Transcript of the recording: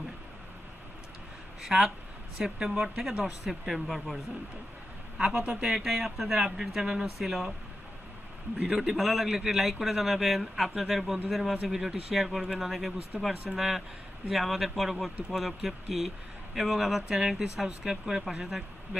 7 September থেকে 10 September পর্যন্ত। আপাতত এটাই আপনাদের আপডেট জানানো ছিল। ভিডিওটি ভালো লাগলে একটি লাইক করে জানাবেন, আপনাদের বন্ধুদের মাঝে ভিডিওটি শেয়ার করবেন। অনেকে বুঝতে পারছে না যে আমাদের পরবর্তী পদক্ষেপ কি, এবং আমার চ্যানেলটি সাবস্ক্রাইব করে পাশে থাকবেন।